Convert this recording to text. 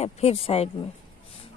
फिर साइड में।